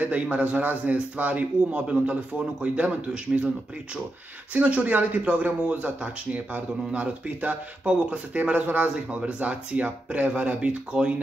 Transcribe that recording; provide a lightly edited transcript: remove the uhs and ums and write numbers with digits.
Da ima raznorazne stvari u mobilnom telefonu koji demantuju Šmizlinu priču. Sinoć u reality programu, za tačnije, pardon, Narod pita, povukla se tema raznoraznih malverzacija, prevara, bitcoina.